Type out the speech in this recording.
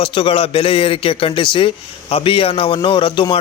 ವಸ್ತುಗಳ ಬೆಲೆ ಏರಿಕೆ ಖಂಡಿಸಿ ಅಭಿಯಾನವನ್ನು ರದ್ದು.